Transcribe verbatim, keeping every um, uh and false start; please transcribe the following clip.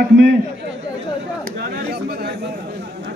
में।